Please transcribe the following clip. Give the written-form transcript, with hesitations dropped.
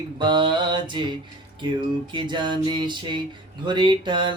বাজে, কেউ কি জানে সেই ঘড়িটা।